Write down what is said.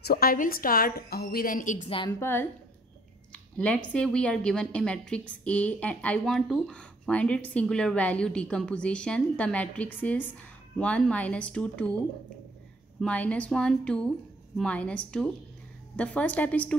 So I will start with an example. Let's say we are given a matrix A and I want to find its singular value decomposition. The matrix is 1 minus 2 2 minus 1 2 minus 2. The first step is to